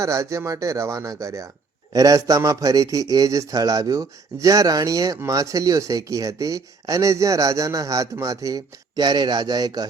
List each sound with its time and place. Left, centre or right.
0.0 s a man's voice: right
9.0 s speech: right